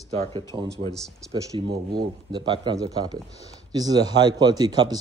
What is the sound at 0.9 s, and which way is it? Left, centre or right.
Speech, centre.